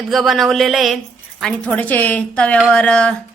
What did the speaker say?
बनवलेलं आहे आणि थोडेसे तव्यावर.